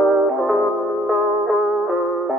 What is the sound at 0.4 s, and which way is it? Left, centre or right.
Music, centre.